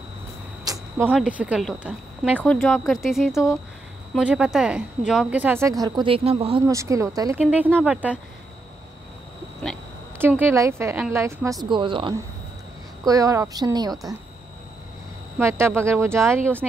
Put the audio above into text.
बहुत डिफ़िकल्ट होता है। मैं खुद जॉब करती थी तो मुझे पता है जॉब के साथ साथ घर को देखना बहुत मुश्किल होता है, लेकिन देखना पड़ता है, नहीं, क्योंकि लाइफ है and life must goes on, कोई और ऑप्शन नहीं होता। बट अब अगर वो जा रही है, उसने।